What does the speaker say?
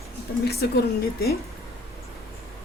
आता मिक्स करून घेते.